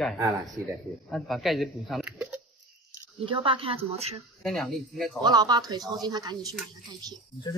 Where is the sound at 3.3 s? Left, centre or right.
Centre.